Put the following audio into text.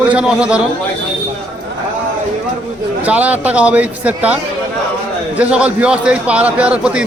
Position অসাধারণ। 4000 টাকা হবে এই সেটটা। যে সকল ভিউয়ার্স এই পায়রা পেয়ারের প্রতি।